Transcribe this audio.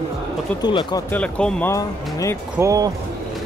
Pa to tule, kao Telekom ima neko.